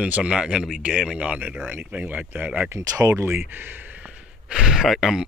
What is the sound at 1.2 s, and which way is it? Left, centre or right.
Speech, right.